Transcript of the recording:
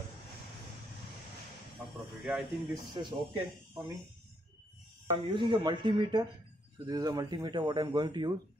Appropriate. Yeah, I think this is okay for me. I'm using a multimeter. So this is a multimeter what I'm going to use.